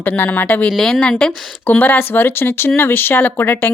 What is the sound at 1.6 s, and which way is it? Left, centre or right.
Speech, left.